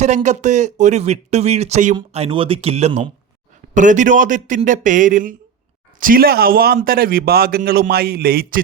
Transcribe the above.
രംഗത്ത് ഒരു വിട്ടുവീഴ്ചയും അനുവദിക്കില്ലെന്നും പ്രതിരോധത്തിന്റെ പേരിൽ ചില അവാന്തര വിഭാഗങ്ങളുമായി ലയിച്ചു.